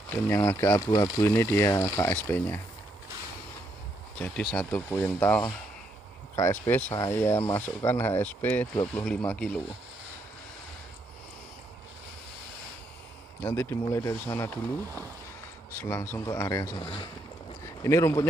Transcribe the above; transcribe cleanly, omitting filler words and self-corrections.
Dan yang agak abu-abu ini dia KSP-nya. Jadi 1 kuintal KSP saya masukkan HSP 25 kilo. Nanti dimulai dari sana dulu, langsung ke area sana. Ini rumputnya.